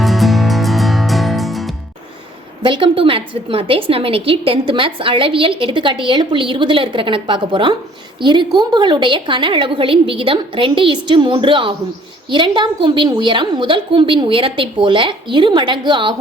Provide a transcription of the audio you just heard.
Welcome to maths with Mathesh. நம்ம இன்னைக்கு 10th maths அளவியல் எடுத்துக்காட்டு 7.20 இருக்கிற கணக்கு பார்க்க போகிறோம். இரு கூம்புகளுடைய கன அளவுகளின் விகிதம் 2:3 ஆகும். இரண்டாம் கூம்பின் உயரம் முதல் கூம்பின் உயரத்தைப் போல இரு மடங்கு ஆகும்.